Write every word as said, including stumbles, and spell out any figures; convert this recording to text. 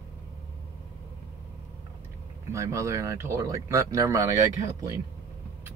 My mother and I told her, like, no, never mind, I got Kathleen.